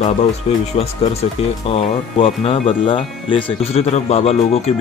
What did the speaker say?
बाबा उस पर विश्वास कर सके और वो अपना बदला ले सके। दूसरी तरफ बाबा लोगों के